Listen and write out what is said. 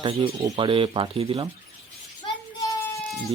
ওপারে পাঠিয়ে দিলাম।